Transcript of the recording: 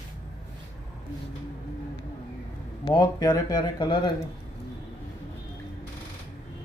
बहुत प्यारे प्यारे कलर है जी।